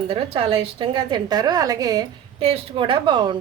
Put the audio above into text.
అందరూ చాలా ఇష్టంగా తింటారు. అలాగే టేస్ట్ కూడా బాగుంటుంది.